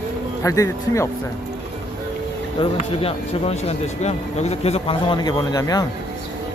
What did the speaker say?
발 디딜 틈이 없어요. 여러분 즐거운 시간 되시고요. 여기서 계속 방송하는 게 뭐냐면.